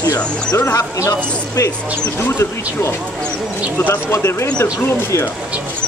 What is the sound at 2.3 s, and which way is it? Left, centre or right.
Speech, left.